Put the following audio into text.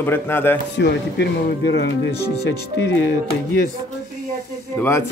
Выбрать надо. Все, а теперь мы выбираем 264, это есть. 20.